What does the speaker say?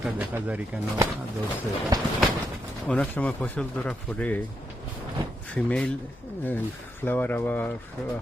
দেখা যায় কেন ধরছে। অনেক সময় ফসল ধরা পরে ফিমেল ফ্লাওয়ার আবার।